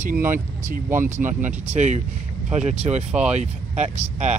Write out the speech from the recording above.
1991 to 1992 Peugeot 205 XF.